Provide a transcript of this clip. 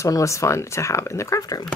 This one was fun to have in the craft room.